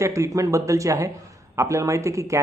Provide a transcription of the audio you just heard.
ट्रीटमेंटबद्दलची आहे. आपल्याला माहिती आहे की.